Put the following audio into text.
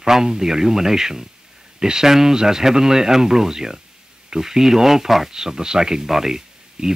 From the illumination descends as heavenly ambrosia to feed all parts of the psychic body.